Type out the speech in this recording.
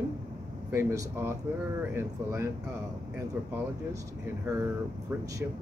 Famous author and anthropologist, and her friendship